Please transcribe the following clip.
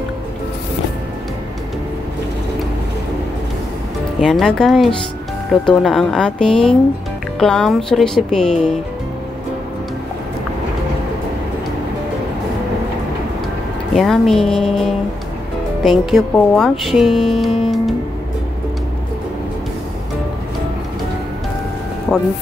Yan na guys, luto na ang ating clams recipe. Yummy! Thank you for watching. Huwag